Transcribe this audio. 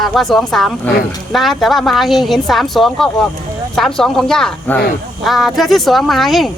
ว่า23นะแต่ว่ามหาเฮงเห็น32ก็ออก32ของย่า เทื่อที่สองมหาเฮง